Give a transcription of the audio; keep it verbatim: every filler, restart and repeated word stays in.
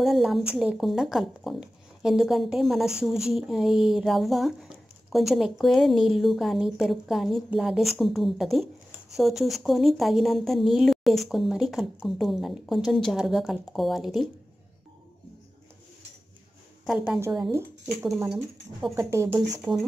కూడా లంప్స్ లేకుండా కలుపుకోండి. ఎందుకంటే మన సూజీ ఈ రవ్వ కొంచెం ఎక్కువే నీళ్ళు కానీ పెరుగు కానీ లాగేసుకుంటూ ఉంటుంది. సో చూసుకొని తగినంత నీళ్ళు వేసుకొని మరీ కలుపుకుంటూ ఉండండి. కొంచెం జారుగా కలుపుకోవాలి. ఇది కలిపాను చూడండి. ఇప్పుడు మనం ఒక టేబుల్ స్పూన్.